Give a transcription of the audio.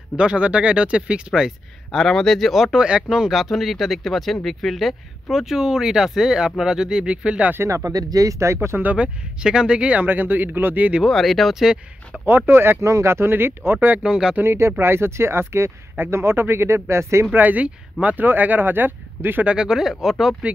10,000 টাকা, এটা হচ্ছে ফিক্সড প্রাইস। আর আমাদের যে অটো 1 নং গাঁথনির ইটটা দেখতে পাচ্ছেন ব্রিকফিল্ডে প্রচুর ইট আছে। আপনারা যদি ব্রিকফিল্ডে আসেন আপনাদের যেই স্টাইল পছন্দ হবে সেখান থেকেই আমরা কিন্তু ইটগুলো দিয়ে দিব। আর এটা হচ্ছে অটো 1 নং গাঁথনির ইট। অটো 1 নং গাঁথনি ইটের প্রাইস হচ্ছে আজকে একদম অটো ব্রিকেটের সেম প্রাইসেই মাত্র 11,200 টাকা করে অটো।